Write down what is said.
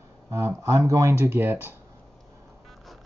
I'm going to get